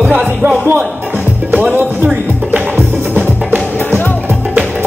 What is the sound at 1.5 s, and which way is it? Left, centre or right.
Music, right.